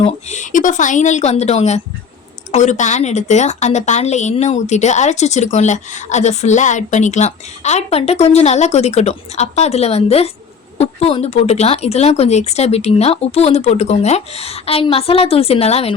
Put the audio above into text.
இப்போ ஃபைனலுக்கு வந்துட்டோங்க. ஒரு பேன் எடுத்து அந்த பேனில் எண்ணெய் ஊற்றிட்டு அரைச்சி வச்சுருக்கோம்ல, அதை ஃபுல்லாக ஆட் பண்ணிக்கலாம். ஆட் பண்ணிட்டு கொஞ்சம் நல்லா கொதிக்கட்டும். அப்போ அதில் வந்து உப்பு வந்து போட்டுக்கலாம். இதெல்லாம் கொஞ்சம் எக்ஸ்ட்ரா பிட்டிங் தான். உப்பு வந்து போட்டுக்கோங்க. அண்ட் மசாலா தூள்ஸ் என்னெல்லாம் வேணும்.